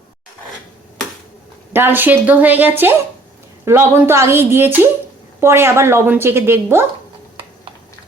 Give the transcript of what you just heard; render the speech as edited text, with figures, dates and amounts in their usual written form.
ডাল সেদ্ধ হয়ে গেছে। লবণ তো আগেই দিয়েছি, পরে আবার লবণ চেখে দেখব।